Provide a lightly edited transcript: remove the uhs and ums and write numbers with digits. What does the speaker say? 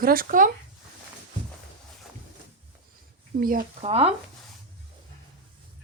Іграшка. М'яка.